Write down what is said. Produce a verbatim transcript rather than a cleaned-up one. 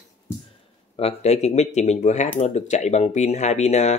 Vâng, đấy cái mic thì mình vừa hát nó được chạy bằng pin hai pin.